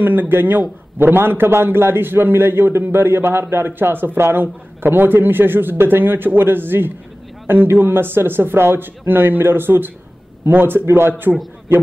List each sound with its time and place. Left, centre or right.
0.0 s a man's voice: right